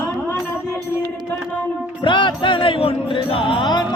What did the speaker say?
மனதில் இருக்கணும். பிரார்த்தனை ஒன்றுதான்.